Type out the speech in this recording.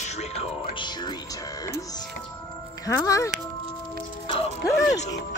Trick or treaters. Come on. Come a little.